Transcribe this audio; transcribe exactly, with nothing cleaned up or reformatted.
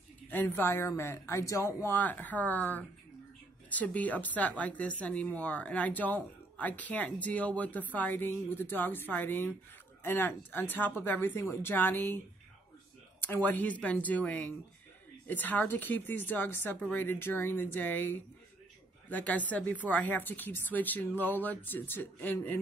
environment. I don't want her to be upset like this anymore. And I don't, I can't deal with the fighting, with the dogs fighting. And on, on top of everything with Johnny and what he's been doing. It's hard to keep these dogs separated during the day. Like I said before, I have to keep switching Lola to, to and, and